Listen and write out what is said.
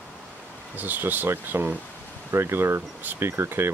This is just like some regular speaker cable.